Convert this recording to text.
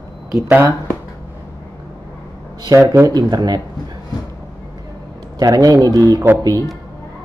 Kita share ke internet. Caranya ini di copy.